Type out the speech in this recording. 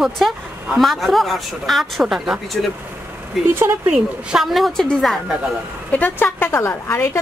হচ্ছে মাত্র 800 টাকা। পিছনে প্রিন্ট, সামনে হচ্ছে ডিজাইন। এটা চারটা কালার। আর এটা।